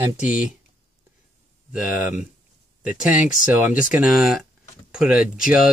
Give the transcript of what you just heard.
Empty the tank. So I'm just gonna put a jug.